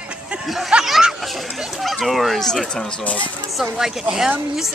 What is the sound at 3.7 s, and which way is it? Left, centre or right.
Speech, centre.